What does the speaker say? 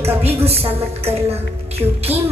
कभी गुस्सा मत करना, क्योंकि।